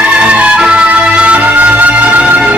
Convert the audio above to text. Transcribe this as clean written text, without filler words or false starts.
(no speech)